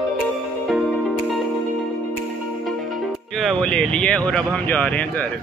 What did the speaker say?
जो है वो ले लिया और अब हम जा रहे हैं घर।